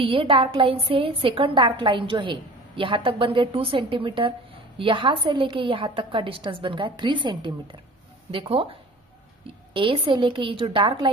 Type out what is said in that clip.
ये dark line से second dark line जो है यहाँ तक बन गए 2 सेंटीमीटर, यहां से लेके यहाँ तक का डिस्टेंस बन गया 3 सेंटीमीटर। देखो ए से लेके ये जो डार्क लाइन।